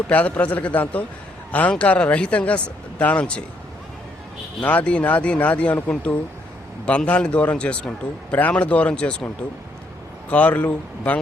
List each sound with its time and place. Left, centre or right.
0.1 s a man's voice: left
4.6 s a man's voice: left
10.2 s a man's voice: left